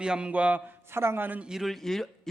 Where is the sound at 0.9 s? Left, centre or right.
Right.